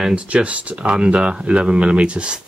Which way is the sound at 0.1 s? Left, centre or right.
Right.